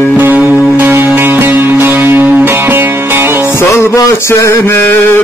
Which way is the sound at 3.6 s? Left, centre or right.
Left.